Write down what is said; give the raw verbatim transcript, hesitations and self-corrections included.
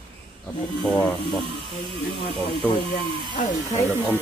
ពុទ្ធធម៌របស់បងទូចហើយលោកអ៊ំ។